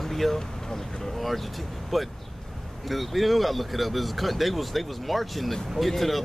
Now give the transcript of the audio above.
Colombia or Argentina, but we don't gotta look it up. They was marching to get to the.